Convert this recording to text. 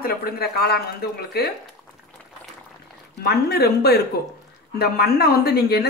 பிடுங்குற காளான் வந்து உங்களுக்கு மண் ரொம்ப இருக்கும். இந்த மண்ணை வந்து நீங்கள் என்ன